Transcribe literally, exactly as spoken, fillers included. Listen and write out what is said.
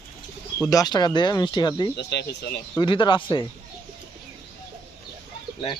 ও দশ টাকা দে মিষ্টি খাতি। দশ টাকা খুচরো নেই। ওই ভিতর আছে। নে।